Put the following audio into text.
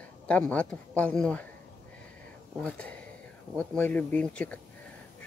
Томатов полно. Вот, вот мой любимчик.